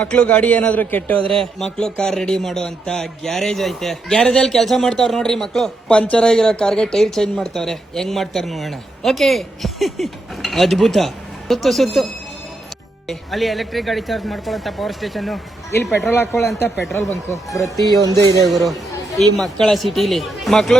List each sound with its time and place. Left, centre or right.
0.0 s a man's voice: centre
13.1 s a man's voice: centre
18.0 s speech: centre
18.4 s speech: centre